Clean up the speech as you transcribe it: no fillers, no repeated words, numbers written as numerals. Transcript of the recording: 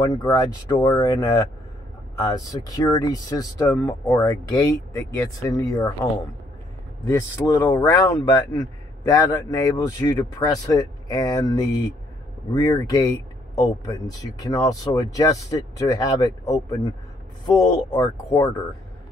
One garage door and a security system or a gate that gets into your home. This little round button, that enables you to press it and the rear gate opens. You can also adjust it to have it open full or quarter.